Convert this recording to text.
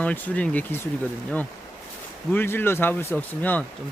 줄이는 게 기술이거든요. 물질로 잡을 수 없으면 좀.